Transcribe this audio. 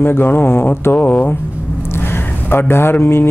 ગણો તો 18મીની.